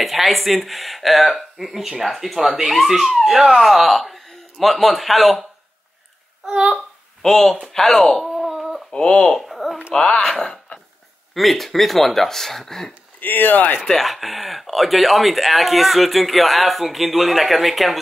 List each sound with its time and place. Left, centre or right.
0.0 s speech: centre
6.5 s speech: centre
7.2 s speech: centre
8.2 s a sound: centre
8.9 s speech: left
9.4 s a sound: centre
9.9 s speech: left
10.2 s speech: centre
13.2 s speech: left
13.8 s speech: centre